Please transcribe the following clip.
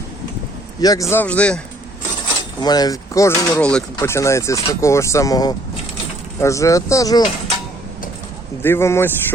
Як завжди, у мене кожен ролик починається з такого ж самого ажіотажу. Дивимось, що.